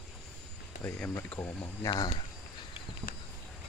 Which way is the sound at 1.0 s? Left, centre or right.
Left.